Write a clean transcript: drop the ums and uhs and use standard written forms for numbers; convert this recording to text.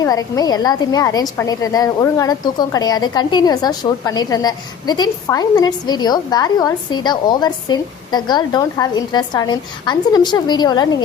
வரைக்குமே எல்லாத்தையுமே அரேஞ்ச் பண்ணிட்டு இருந்தேன். ஒழுங்கான தூக்கம் கிடையாது. கண்டினியூஸாக ஷூட் பண்ணிட்டு இருந்தேன். Within 5 minutes video where you all see the over scene, the girl don't have interest on him. 5 நிமிஷம் வீடியோவில் நீங்கள்.